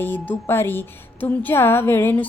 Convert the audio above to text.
दुपारी तुमच्या वेळेनुसार.